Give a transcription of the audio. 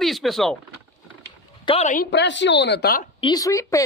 Isso, pessoal. Cara, impressiona, tá? Isso em pé.